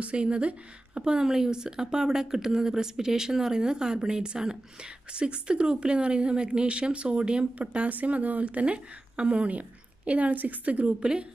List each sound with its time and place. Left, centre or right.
0.0 s speech: right
1.1 s speech: centre; by 8.7 s right
8.7 s a woman's voice: right
11.0 s speech: right